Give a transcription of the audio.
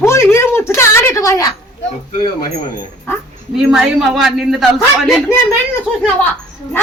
పూలు ఏముంటుంది ఆడేటవయ్యా? చెప్తుంది కదా మహిమని. నీ మహిమవా నిన్ను తలుచుకొని. నేను మెన్ను చూసినావా?